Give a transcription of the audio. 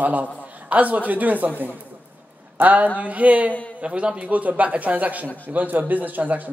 Allowed. As for if you're doing something and you hear, like for example, you go to a transaction, you're going to a business transaction.